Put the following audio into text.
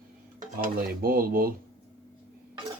Vallahi bol bol.